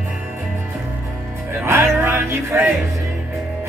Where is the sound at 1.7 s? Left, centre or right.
Right.